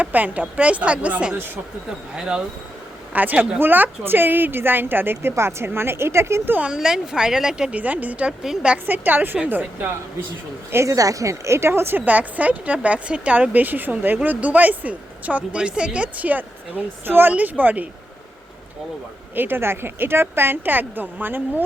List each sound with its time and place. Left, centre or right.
0.0 s speech: right; by 2.4 s centre
3.1 s a woman's voice: right
6.7 s speech: centre
7.7 s speech: right
10.8 s a woman's voice: right
12.0 s speech: right
19.3 s speech: right